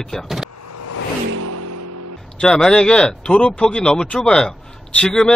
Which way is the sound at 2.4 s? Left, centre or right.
Centre.